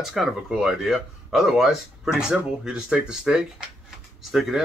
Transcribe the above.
That's kind of a cool idea. Otherwise, pretty simple. You just take the steak, stick it in.